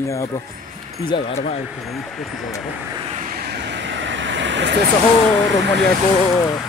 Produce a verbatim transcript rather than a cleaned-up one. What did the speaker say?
यहाँ अब पिज्जा घरमा आइपुग्यौँ। त्यो पिज्जा घर यस्तै छ हौ रोमानियाको।